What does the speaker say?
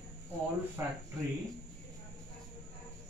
Olfactory.